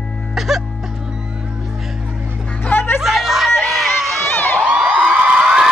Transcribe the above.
Columbus, are you ready?